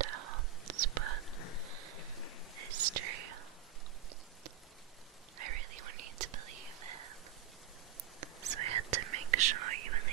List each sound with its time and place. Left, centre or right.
0.0 s whispering: right
2.5 s whispering: right
5.4 s whispering: right
8.2 s whispering: right